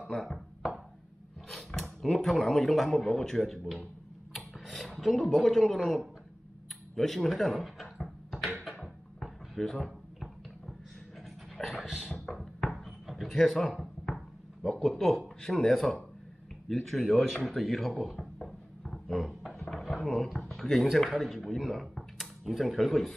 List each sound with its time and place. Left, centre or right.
0.0 s speech: centre
1.5 s speech: centre
7.0 s a sound: centre
11.5 s dog: centre
13.1 s a sound: centre
14.7 s speech: centre
18.4 s a sound: centre
19.7 s drawer open or close: centre
20.3 s speech: centre